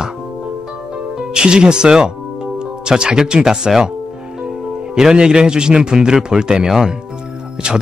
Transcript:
취직했어요. 저 자격증 땄어요. 이런 얘기를 해주시는 분들을 볼 때면 저도